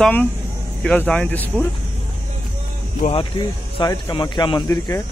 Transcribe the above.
असम की राजधानी दिसपुर, गुवाहाटी साइड कामाख्या मंदिर के।